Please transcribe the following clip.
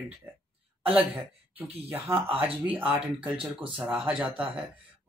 है, अलग है, क्योंकि यहाँ आज भी art and culture को सराहा जाता है।